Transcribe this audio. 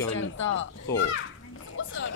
ちゃった。そう。